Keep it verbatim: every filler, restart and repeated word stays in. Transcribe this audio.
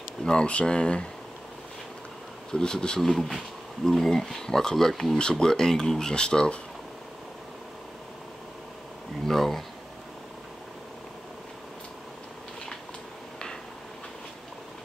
You know what I'm saying? So this is just a little, little my collectibles, some good angles and stuff. You know.